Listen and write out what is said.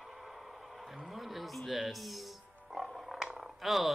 And what is this? Oh,